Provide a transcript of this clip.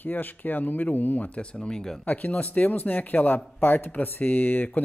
Aqui acho que é a número 1 até, se eu não me engano. Aqui nós temos, né, aquela parte para ser